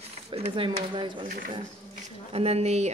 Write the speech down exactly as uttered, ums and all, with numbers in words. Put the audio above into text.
But there's no more of those ones, is there? And then the.